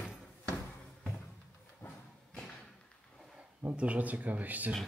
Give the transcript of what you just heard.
No dużo ciekawych ścieżek.